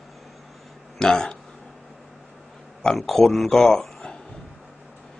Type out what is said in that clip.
นะ บางคนก็